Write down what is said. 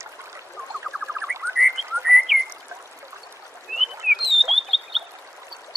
(no speech)